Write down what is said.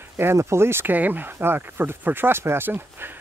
And the police came for trespassing.